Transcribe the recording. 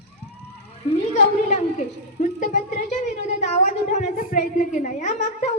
मी गौरी लंकेश वृत्तपत्राच्या विरोधात आवाज उठवण्याचा प्रयत्न केला. यामागचा.